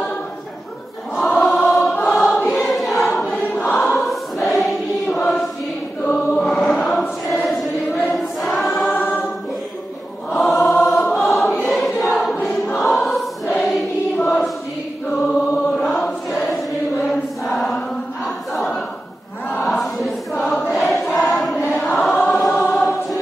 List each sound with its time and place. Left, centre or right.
1.1 s choir: centre
10.3 s choir: centre
19.8 s choir: centre